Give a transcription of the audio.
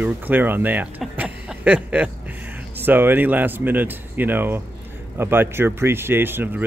We were clear on that. So any last minute, you know, about your appreciation of the